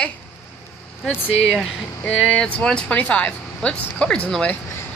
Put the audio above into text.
Let's see. It's 1:25. Whoops, cord's in the way.